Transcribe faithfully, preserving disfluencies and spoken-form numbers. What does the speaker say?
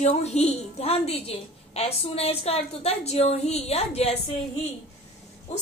ज्यों ही, ध्यान दीजिए, as soon as का अर्थ होता है ज्यों ही या जैसे ही।